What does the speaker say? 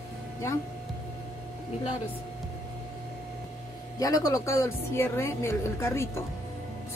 ¿Ya? Mis laros. Ya le he colocado el cierre, el carrito.